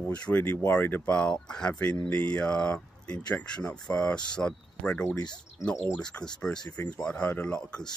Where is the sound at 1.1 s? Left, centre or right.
Centre.